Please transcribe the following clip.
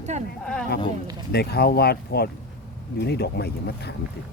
ครับผม ได้ข่าวว่าพ่ออยู่ในดอกไม้อย่ามาถามสิ